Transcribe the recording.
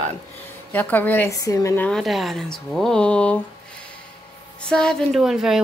Y'all can really see me now, darlings. Whoa. So I've been doing very